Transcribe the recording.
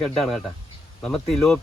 ഹെഡാണ് കേട്ടോ. നമ്മ.